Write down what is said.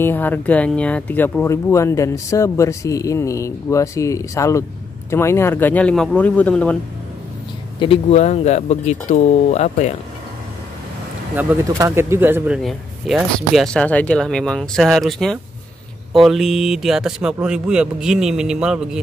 Harganya 30 ribuan dan sebersih ini, gua sih salut. Cuma ini harganya 50.000 teman-teman. Jadi gua nggak begitu apa ya, nggak begitu kaget juga sebenarnya ya, biasa saja lah. Memang seharusnya oli di atas 50.000 ya begini, minimal begini.